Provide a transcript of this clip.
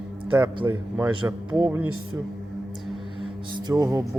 Теплий майже повністю. З цього боку.